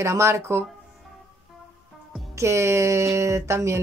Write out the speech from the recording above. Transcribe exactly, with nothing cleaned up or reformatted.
Era Marco, que también.